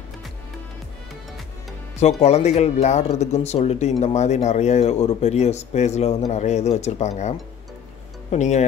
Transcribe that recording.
So குழந்தைகள் விளையாடுறதுக்குன்னு சொல்லிட்டு இந்த மாதிரி நிறைய ஒரு பெரிய ஸ்பேஸில் வந்து நிறைய இது வச்சுருப்பாங்க. ஸோ நீங்கள்